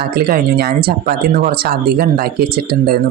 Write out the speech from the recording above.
ഉണ്ടാക്കൽ കഴിഞ്ഞു. ഞാൻ ചപ്പാത്തി ഇന്ന് കുറച്ച് അധികം ഉണ്ടാക്കി വെച്ചിട്ടുണ്ടായിരുന്നു.